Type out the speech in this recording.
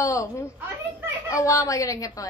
Oh, wow, am I getting hit by?